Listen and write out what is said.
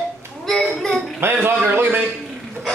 My name's Honker. Look at me.